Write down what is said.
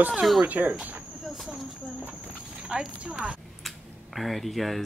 Those two were chairs. I feel so much better. It's too hot. Alrighty guys.